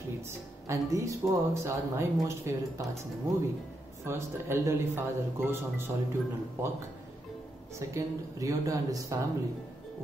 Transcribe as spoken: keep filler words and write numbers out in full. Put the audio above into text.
Streets. And these walks are my most favorite parts in the movie. First, the elderly father goes on a solitudinal walk. Second, Ryota and his family.